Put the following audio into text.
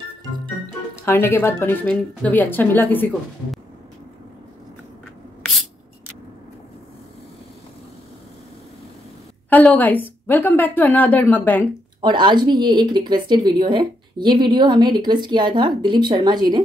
हारने के बाद पनिशमेंट कभी अच्छा मिला किसी को? Hello guys, welcome back to another mukbang. और आज भी ये एक रिक्वेस्टेड वीडियो है। ये वीडियो हमें रिक्वेस्ट किया था दिलीप शर्मा जी ने।